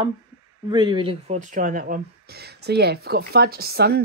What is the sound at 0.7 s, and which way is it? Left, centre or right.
Speech, centre.